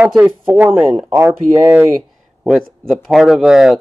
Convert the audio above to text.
D'Onta Foreman, RPA, with the part of a